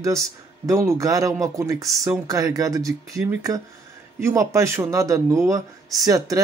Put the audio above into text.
Dão lugar a uma conexão carregada de química e uma apaixonada Noa se atreve.